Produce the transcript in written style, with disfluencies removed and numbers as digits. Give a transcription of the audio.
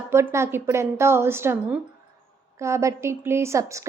Support నాకు ఇప్పుడు ఎంతో అవసరము కాబట్టి ప్లీజ్ సబ్స్క్రైబ్.